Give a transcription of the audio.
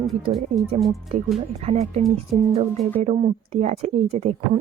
ভিতরে এই যে মূর্তিগুলো, এখানে একটা নৃসিংহ দেবেরও মূর্তি আছে, এই যে দেখুন।